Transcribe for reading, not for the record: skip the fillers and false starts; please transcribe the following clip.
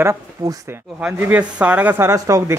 पूछते हैं। तो हाँ जी भैया, सारा का सारा स्टॉक।